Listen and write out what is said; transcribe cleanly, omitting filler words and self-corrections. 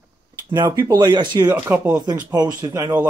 Now, people, I see a couple of things posted. I know a lot.